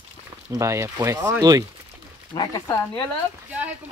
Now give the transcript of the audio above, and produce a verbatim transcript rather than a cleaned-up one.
Vaya pues. Ay. Uy. Una casa Daniela.